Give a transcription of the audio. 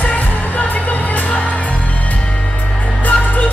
Zeggen dat ik op je wacht. En dat doet.